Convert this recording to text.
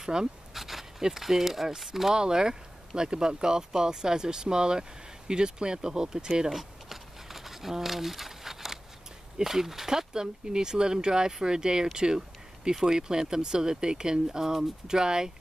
From. If they are smaller, like about golf ball size or smaller, you just plant the whole potato. If you cut them, you need to let them dry for a day or two before you plant them so that they can dry.